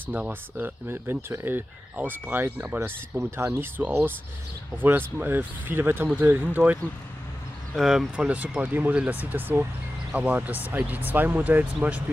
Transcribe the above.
Da was eventuell ausbreiten, aber das sieht momentan nicht so aus, obwohl das viele Wettermodelle hindeuten. Von der Super D-Modell, das sieht das so, aber das ID2-Modell zum Beispiel.